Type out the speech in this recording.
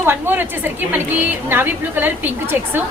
One more వచ్చేసరికి మనకి navy blue colour pink checks.